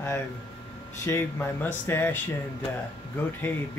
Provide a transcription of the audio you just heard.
I've shaved my mustache and goatee.